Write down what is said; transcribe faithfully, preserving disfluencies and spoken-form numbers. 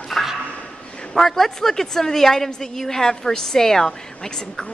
Mark, let's look at some of the items that you have for sale, like some